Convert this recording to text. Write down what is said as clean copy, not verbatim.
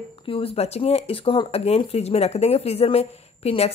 Cubes बच गए हैं, इसको हम अगेन फ्रिज में रख देंगे, फ्रीज़र में। फिर नेक्स्ट।